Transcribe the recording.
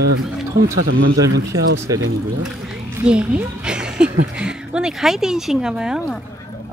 통차 전문점인 티하우스 에덴이고요. 예. 오늘 가이드이신가 봐요.